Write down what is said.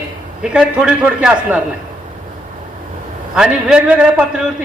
ही काही थोडी थोडकी असणार नाही आणि वेगवेगळ्या पातळीवरती.